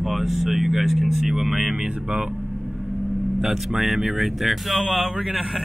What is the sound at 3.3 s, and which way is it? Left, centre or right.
Speech, centre.